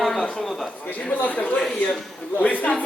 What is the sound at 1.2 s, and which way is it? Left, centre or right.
Speech, left.